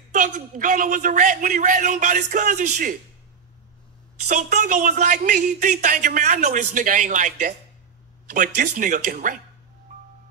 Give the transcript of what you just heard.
Thugger Gunna was a rat when he ratted on about his cousin shit. So Thugger was like me. He thinking, man, I know this nigga ain't like that. But this nigga can rap.